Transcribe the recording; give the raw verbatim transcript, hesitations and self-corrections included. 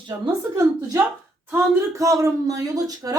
Nasıl kanıtlayacağım? Tanrı kavramından yola çıkarak.